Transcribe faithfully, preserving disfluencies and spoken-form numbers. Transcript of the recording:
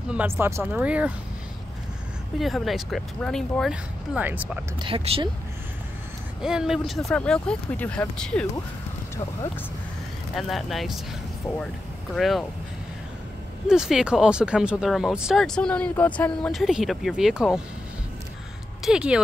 The mud flaps on the rear. We do have a nice gripped running board, blind spot detection. And moving to the front real quick, we do have two tow hooks and that nice Ford grille. This vehicle also comes with a remote start, so no need to go outside in the winter to heat up your vehicle. Taking a